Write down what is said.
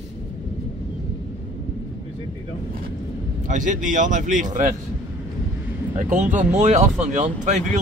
Waar zit hij dan? Hij zit niet, Jan, hij vliegt. Rechts. Hij komt op een mooie afstand, Jan. 200, 300.